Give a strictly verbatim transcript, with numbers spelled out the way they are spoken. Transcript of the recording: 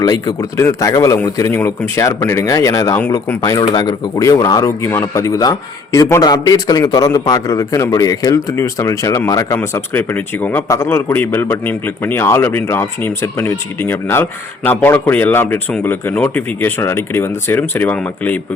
Like கொடுத்துட்டு இந்த தகவலை உங்களுக்கு தெரிஞ்சவங்களுக்கும் ஷேர் பண்ணிடுங்க. ஏன்னா இது அவங்களுக்கும் பயனுள்ளதாக இருக்கக்கூடிய ஒரு ஆரோக்கியமான பதிவு தான். இது போன்ற அப்டேட்ஸ்களை நீங்கள் தொடர்ந்து பார்க்கறதுக்கு நம்மளுடைய ஹெல்த் நியூஸ் தமிழ் சேனலை மறக்காம சப்ஸ்கிரைப் பண்ணி வச்சுக்கோங்க. பக்கத்தில் இருக்கக்கூடிய பெல் பட்டனையும் கிளிக் பண்ணி ஆல் அப்படின்ற ஆப்ஷனையும் செட் பண்ணி வச்சுக்கிட்டீங்க அப்படின்னா நான் போடக்கூடிய எல்லா அப்டேட்ஸும் உங்களுக்கு நோட்டிஃபிகேஷன் அடிக்கடி வந்து சேரும். சரி வாங்க மக்களே, இப்போ.